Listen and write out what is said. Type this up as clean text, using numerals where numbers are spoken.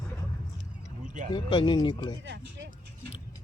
એ કઈ નહીં નીકળે.